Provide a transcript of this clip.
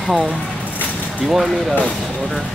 Home. Do you want me to order?